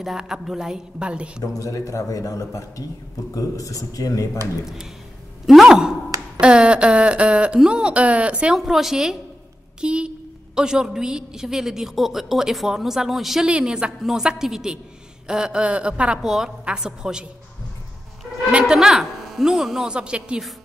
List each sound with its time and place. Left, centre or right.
0.0 s a woman's voice: centre
1.4 s a man's voice: left
5.5 s a woman's voice: centre
8.5 s a woman's voice: centre
13.5 s a woman's voice: centre
18.5 s a woman's voice: centre